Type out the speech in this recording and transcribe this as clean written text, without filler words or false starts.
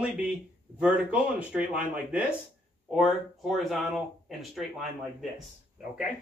Only be vertical in a straight line like this, or horizontal in a straight line like this, okay?